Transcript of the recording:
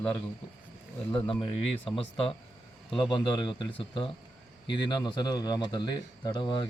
ಎಲ್ಲರಿಗೂ, ಎಲ್ಲ ನಮ್ಮ ಇಡೀ ಸಮಸ್ತ ಕುಲ ಬಾಂಧವರಿಗೂ ತಿಳಿಸುತ್ತಾ, ಈ ದಿನ ನೊಸನೂರು ಗ್ರಾಮದಲ್ಲಿ ತಡವಾಗಿ.